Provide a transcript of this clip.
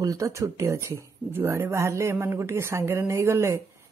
School ତ ଛୁଟି ଅଛି, ଯୁଆଡ଼େ ବାହାରିଲେ ଏମାନଙ୍କୁ ଟିକେ ସାଙ୍ଗରେ ନେଇଗଲେ।